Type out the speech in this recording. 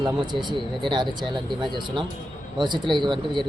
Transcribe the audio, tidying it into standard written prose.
నమోదు చేసి వెంటనే అరెస్ట్ చేయాలని డిమాండ్ చేస్తున్నాం. భవిష్యత్తులో ఇటువంటివి.